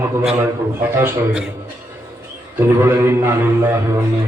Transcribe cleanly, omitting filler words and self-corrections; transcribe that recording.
রহমতুল্লাহ খুব হতাশ হয়ে গেলেন। তিনি বলেন, ইন্না লিল্লাহি ওয়া ইন্না।